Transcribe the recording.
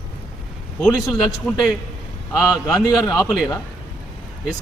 పోలీసులు తలుచుకుంటే ఆ గాంధీ గారిని ఆపలేరా?